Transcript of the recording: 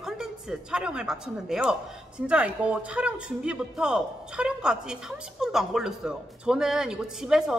컨텐츠 촬영을 마쳤는데요. 진짜 이거 촬영 준비부터 촬영까지 30분도 안 걸렸어요. 저는 이거 집에서